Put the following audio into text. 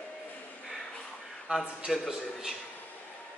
Anzi 116.